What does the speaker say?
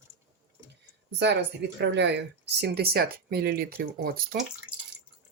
Зараз відправляю 70 мл оцту.